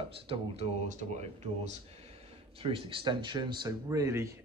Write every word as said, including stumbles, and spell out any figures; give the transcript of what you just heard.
So double doors, double oak doors through to the extension. So really